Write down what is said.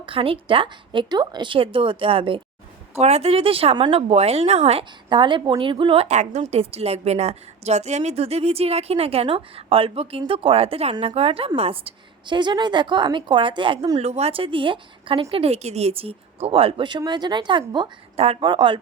খানিকটা একটু সেদ্ধ হতে হবে। কড়াতে যদি সামান্য বয়েল না হয় তাহলে পনিরগুলো একদম টেস্টি লাগবে না। যতই আমি দুধে ভিজিয়ে রাখি না কেন, অল্প কিন্তু কড়াতে রান্না করাটা মাস্ট। সেই জন্যই দেখো আমি কড়াতে একদম লো আঁচে দিয়ে খানিকটা ঢেকে দিয়েছি। খুব অল্প সময়ের জন্যই ঢাকবো, তারপর অল্প।